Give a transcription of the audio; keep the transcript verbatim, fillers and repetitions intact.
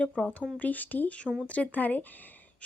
প্রথম বৃষ্টি সমুদ্রের ধারে।